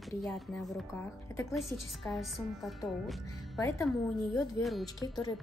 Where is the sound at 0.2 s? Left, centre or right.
Centre.